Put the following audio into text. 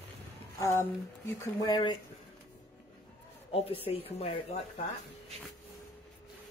You can wear it, obviously you can wear it like that.